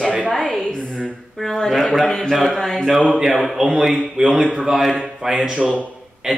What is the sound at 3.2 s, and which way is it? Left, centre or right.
Speech, centre.